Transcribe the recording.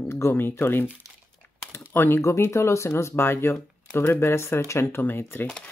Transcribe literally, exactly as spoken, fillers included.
gomitoli. Ogni gomitolo, se non sbaglio, dovrebbe essere cento metri.